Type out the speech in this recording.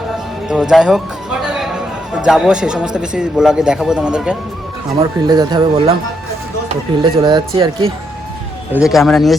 তো যাই হোক, যাবো, সে সমস্ত কিছু ব্লগে দেখাবো তোমাদেরকে। আমার ফিল্ডে যেতে হবে বললাম, তো ফিল্ডে চলে যাচ্ছি আর কি। এই যে ক্যামেরা নিয়ে।